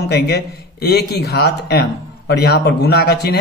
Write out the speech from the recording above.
हम कहेंगे a की घात m और यहाँ पर गुना का चिन्ह।